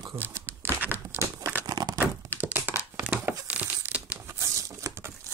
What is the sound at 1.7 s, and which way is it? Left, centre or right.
Crumpling, right.